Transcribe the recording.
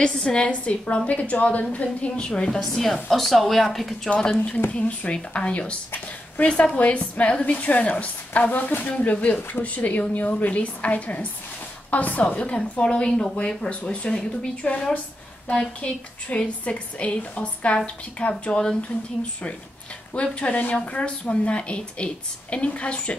This is Nancy from Pick Jordan 23.cn. Also, we are Pick Jordan 23 iOS. Please up with my YouTube channels. I will keep doing review to show you new release items. Also, you can follow in the webers with YouTube channels like Kick Trade 68 or Skype Pick Up Jordan 23. Web Trader New 1988. Any question?